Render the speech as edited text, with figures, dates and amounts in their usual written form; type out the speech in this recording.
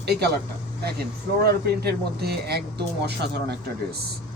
এই কালারটা দেখেন, ফ্লোরাল প্রিন্টের মধ্যে একদম অসাধারণ একটা ড্রেস।